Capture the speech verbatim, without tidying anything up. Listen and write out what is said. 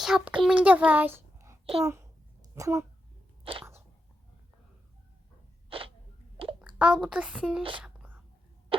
Şapkamı da ver. Tamam. Tamam. Al. Al, bu da senin şapkan.